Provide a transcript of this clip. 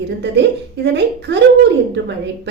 இருந்தது. இதனை கருவூர் என்றும் அழைப்பர்.